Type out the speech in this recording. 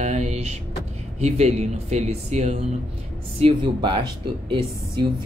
Rivelino Feliciano, Silvio Basto e Silvio.